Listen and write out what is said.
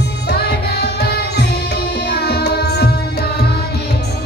ಬಡವನಯ್ಯ.